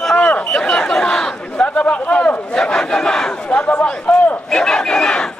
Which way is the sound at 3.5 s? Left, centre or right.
Left.